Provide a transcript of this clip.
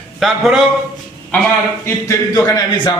তারপরেও আমার ইফতারির দোকানে আমি যাব।